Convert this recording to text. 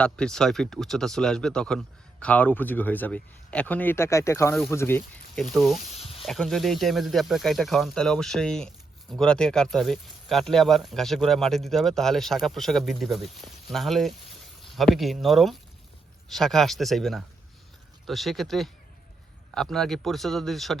7 fit 6 fit উচ্চতা চলে আসবে, তখন খাওয়ার উপযোগী হয়ে যাবে। এখনই এটা কাইটা খাওয়ানোর উপযোগী, কিন্তু এখন যদি এই টাইমে যদি আপনার কাইটা খাওয়ান তাহলে অবশ্যই গোড়া থেকে কাটতে হবে। কাটলে আবার ঘাসের গোড়ায় মাটি দিতে হবে, তাহলে শাখা প্রশাখা বৃদ্ধি পাবে। না হলে হবে কি নরম শাখা আসতে চাইবে না। তো সেক্ষেত্রে আপনার কি পরিচর্যা যদি সঠিক।